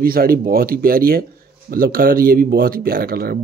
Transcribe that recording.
भी साड़ी बहुत ही प्यारी है, मतलब कलर ये भी बहुत ही प्यारा कलर है।